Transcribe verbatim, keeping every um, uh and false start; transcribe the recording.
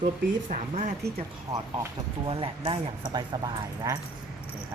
ตัวปี๊บสามารถที่จะถอดออกจากตัว rack ได้อย่างสบายๆนะนี่ครับ